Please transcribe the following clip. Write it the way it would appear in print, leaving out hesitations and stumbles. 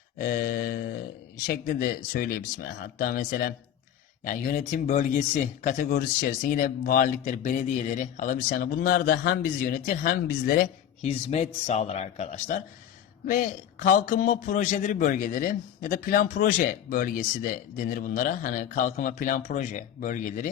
Şeklinde de söyleyebiliriz. Hatta mesela yani yönetim bölgesi kategorisi içerisinde yine valilikleri, belediyeleri alabiliriz. Yani bunlar da hem bizi yönetir hem bizlere hizmet sağlar arkadaşlar. Ve kalkınma projeleri bölgeleri ya da plan proje bölgesi de denir bunlara. Hani kalkınma plan proje bölgeleri.